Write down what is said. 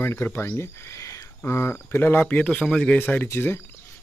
कर पाएंगे। फिलहाल आप ये तो समझ गए सारी चीज़ें।